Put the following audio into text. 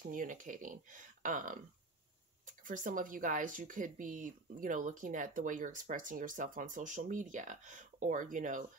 Communicating. For some of you guys, you could be, looking at the way you're expressing yourself on social media, or,